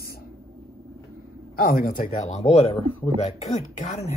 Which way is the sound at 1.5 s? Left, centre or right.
Left.